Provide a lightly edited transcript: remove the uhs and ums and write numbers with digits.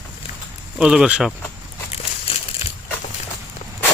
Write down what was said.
অজগর সাপ।